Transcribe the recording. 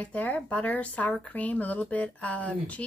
Right there, butter, sour cream, a little bit of cheese.